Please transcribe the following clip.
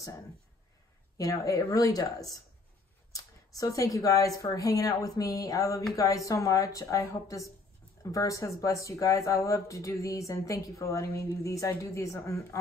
You know, it really does. So thank you guys for hanging out with me. I love you guys so much. I hope this verse has blessed you guys. I love to do these, and thank you for letting me do these. I do these on